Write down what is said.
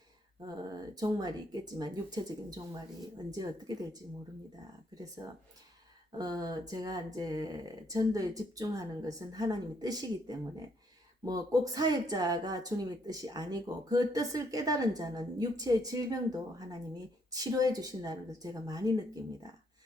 종말이 있겠지만 육체적인 종말이 언제 어떻게 될지 모릅니다. 그래서 제가 이제 전도에 집중하는 것은 하나님의 뜻이기 때문에 뭐 꼭 사역자가 주님의 뜻이 아니고 그 뜻을 깨달은 자는 육체의 질병도 하나님이 치료해 주신다는 것을 제가 많이 느낍니다.